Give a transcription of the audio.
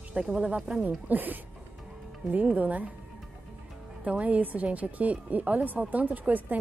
Acho até que eu vou levar pra mim. Lindo, né? Então é isso, gente. Aqui, e olha só o tanto de coisa que tem.